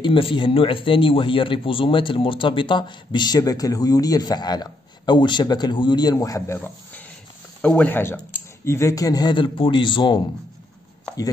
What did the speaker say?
إما فيها النوع الثاني وهي الريبوزومات المرتبطة بالشبكة الهيولية الفعالة أو الشبكة الهيولية المحببة. أول حاجة، إذا كان هذا البوليزوم.